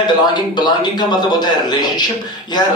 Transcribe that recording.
Belonging. Belonging का मतलब होता है रिलेशनशिप या।